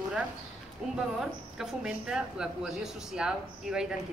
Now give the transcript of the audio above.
Un valor que fomenta la cohesió social i la identitat.